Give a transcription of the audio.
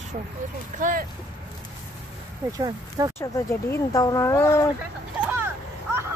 This one's cut. Which one? Talk to the jadi tau nó.